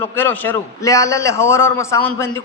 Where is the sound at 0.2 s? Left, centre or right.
Centre.